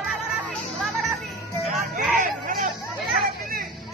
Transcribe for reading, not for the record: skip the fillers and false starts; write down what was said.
Harap.